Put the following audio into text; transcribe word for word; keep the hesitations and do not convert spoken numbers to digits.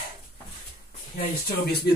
Ja jeszcze robię sobie.